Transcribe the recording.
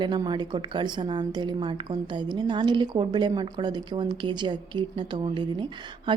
ಮಾಡಿ ಕೊಟ್ಟು ಕಳ್ಸೋಣ ಅಂತೇಳಿ ಮಾಡ್ಕೊತಾ ಇದ್ದೀನಿ. ನಾನಿಲ್ಲಿ ಕೋಡ್ಬಳೆ ಮಾಡ್ಕೊಳ್ಳೋದಕ್ಕೆ 1 kg ಅಕ್ಕಿ ಹಿಟ್ಟನ್ನ ತೊಗೊಂಡಿದ್ದೀನಿ. ಹಾಗೆ.